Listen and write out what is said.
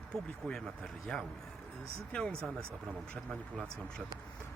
Publikuję materiały związane z obroną przed manipulacją, przed